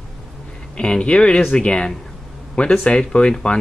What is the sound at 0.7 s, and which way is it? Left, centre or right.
Speech, centre.